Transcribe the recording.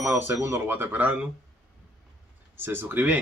Más 2 segundos, lo voy a estar esperando. Se suscriben.